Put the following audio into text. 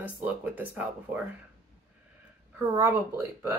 This look with this palette before. Probably, but.